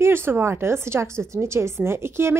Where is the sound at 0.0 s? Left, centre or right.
Right.